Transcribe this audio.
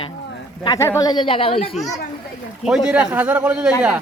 কাছাড় কলেজে জায়গা লইছি। ওই যে কাছাড় কলেজে যাইরা।